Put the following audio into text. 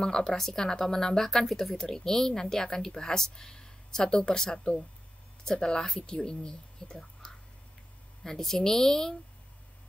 Mengoperasikan atau menambahkan fitur-fitur ini nanti akan dibahas satu persatu setelah video ini gitu. Nah, di sini.